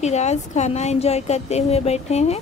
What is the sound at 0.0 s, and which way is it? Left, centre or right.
A woman's voice, left.